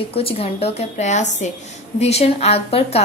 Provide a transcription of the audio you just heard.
कुछ घंटों के प्रयास से भीषण आग पर।